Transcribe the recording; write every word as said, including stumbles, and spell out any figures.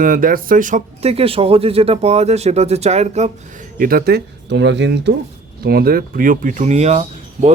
That's why সব থেকে সহজে যেটা পাওয়া যায় সেটা হচ্ছে চায়ের কাপ। এটাতে তোমরা কিন্তু তোমাদের প্রিয় পিটুনিয়া বল।